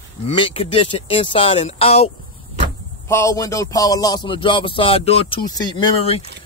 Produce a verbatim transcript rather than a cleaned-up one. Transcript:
Mint condition inside and out. Power windows, power locks on the driver's side door, two-seat memory.